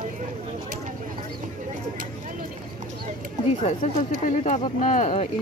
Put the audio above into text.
जी sir, सबसे पहले तो आप अपना।